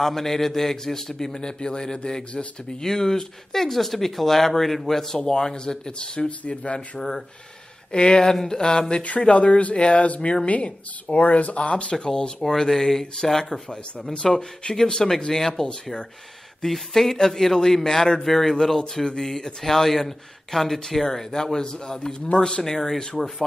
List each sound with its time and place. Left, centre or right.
0.0 s speech: centre
1.4 s speech: left; by 5.1 s centre
5.1 s speech: left
7.0 s speech: centre
7.9 s speech: left
9.3 s speech: left
11.9 s speech: left
12.4 s speech: centre
14.1 s speech: left
15.0 s speech: centre
23.2 s speech: centre